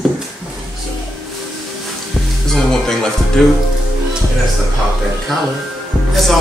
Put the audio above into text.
So, there's only one thing left to do, and that's to pop that collar. As